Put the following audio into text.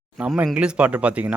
நம்ம இங்கிலீஷ் பாட்டு பார்த்தீங்கன்னா.